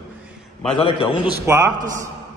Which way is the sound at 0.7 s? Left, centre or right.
Centre.